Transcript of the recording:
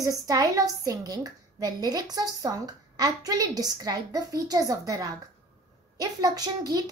Is a style of singing where lyrics of song actually describe the features of the rag. If Lakshan Geet